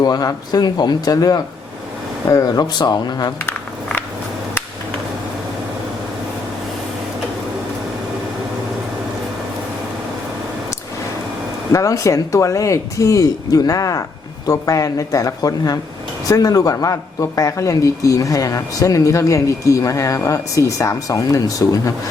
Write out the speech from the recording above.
ตัวครับ ซึ่งผมจะเลือก-2นะครับ เราต้องเขียนตัวเลขที่อยู่หน้าตัวแปรในแต่ละพจน์ครับ ซึ่งต้องดูก่อนว่าตัวแปรเขาเรียงดีกรีมาให้ยังครับ เช่นในนี้เขาเรียงดีกรีมาให้ครับว่า43210ครับ